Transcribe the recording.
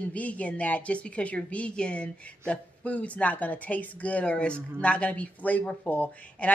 Vegan, that just because you're vegan, the food's not going to taste good or it's not going to be flavorful. And